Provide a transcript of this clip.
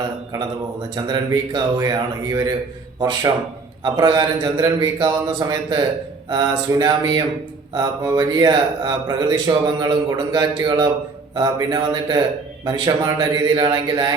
കടന്നു പോകുന്നത്. ചന്ദ്രൻ വീക്കാവുകയാണ് ഈ ഒരു വർഷം. അപ്രകാരം ചന്ദ്രൻ വീക്കാവുന്ന സമയത്ത് സുനാമിയും വലിയ പ്രകൃതിക്ഷോഭങ്ങളും കൊടുങ്കാറ്റുകളും പിന്നെ വന്നിട്ട് മനുഷ്യന്മാരുടെ രീതിയിലാണെങ്കിൽ.